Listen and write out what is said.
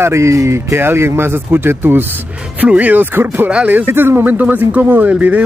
Y que alguien más escuche tus fluidos corporales. Este es el momento más incómodo del video.